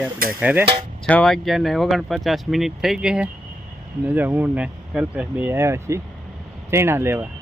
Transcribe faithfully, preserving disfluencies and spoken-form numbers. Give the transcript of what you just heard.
આપણે ઘરે છ વાગ્યા ને ઓગણપચાસ મિનિટ થઈ ગઈ છે ને જો હું ને કલ્પેશ બે આવ્યા છીએ ચણા લેવા.